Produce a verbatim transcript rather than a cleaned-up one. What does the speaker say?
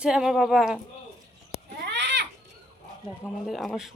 আমার বাবা। দেখো আমাদের আমার।